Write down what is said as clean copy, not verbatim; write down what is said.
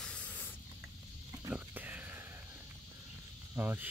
이렇게.